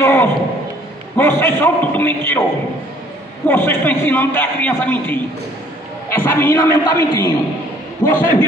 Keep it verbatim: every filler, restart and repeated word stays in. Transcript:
Mentiroso. Vocês são tudo mentiroso. Vocês estão ensinando até a criança a mentir. Essa menina mesmo tá mentindo. Você viu?